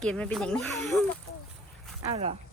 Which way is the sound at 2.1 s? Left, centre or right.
Centre.